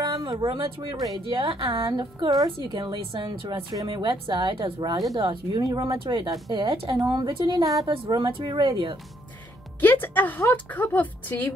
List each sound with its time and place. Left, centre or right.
0.0 s a woman's voice: right
3.7 s a woman's voice: right
5.6 s a woman's voice: right
5.9 s a woman's voice: right
7.0 s a woman's voice: right
8.2 s speech: right
9.8 s speech: left